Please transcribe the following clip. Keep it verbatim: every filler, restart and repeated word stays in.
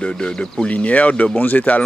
De, de, de poulinières, de bons étalons.